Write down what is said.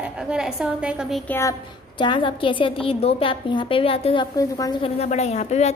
अगर ऐसा होता है कभी कि आप चांस आपकी ऐसी आती है कि दो पे आप यहाँ पे भी आते हो तो आपको इस दुकान से खरीदना पड़ा, यहाँ पे भी आते।